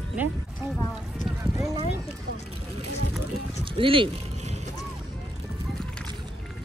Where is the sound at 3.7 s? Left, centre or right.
Centre.